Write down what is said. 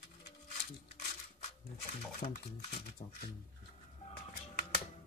暂停一下，我找灯。